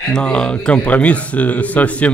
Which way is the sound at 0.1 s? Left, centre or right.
Centre.